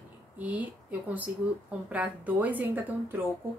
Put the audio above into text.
E eu consigo comprar dois e ainda ter um troco.